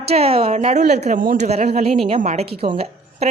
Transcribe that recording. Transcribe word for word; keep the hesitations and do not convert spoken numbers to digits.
மற்ற நடுவில் இருக்கிற மூன்று விரல்களையும் நீங்கள் மடக்கிக்கோங்க.